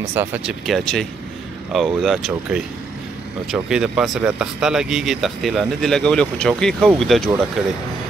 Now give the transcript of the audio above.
مسافه چې پکې اچوي او دا چوکۍ، نو چوکۍ د پاسه بیا تخته لګیږي، تختې لا نه دي لګولې، خو چوکۍ ښه اوږده جوړه کړې.